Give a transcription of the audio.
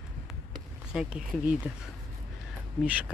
Всяких видов. Мешка.